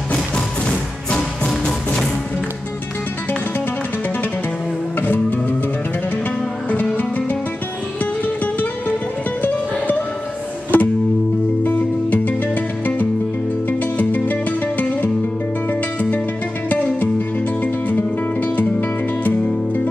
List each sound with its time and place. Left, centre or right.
0.7 s music: centre
5.0 s music: left
7.0 s music: left
9.4 s music: left
16.6 s music: left